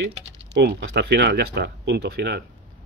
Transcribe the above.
Pum, hasta el final, ya está, punto final.